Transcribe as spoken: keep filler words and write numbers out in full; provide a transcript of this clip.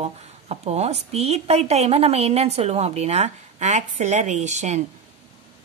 அப்போ speed by டைமை நம்ம என்னன்னு சொல்லுவோம் அப்படின்னா ஆக்சிலரேஷன்.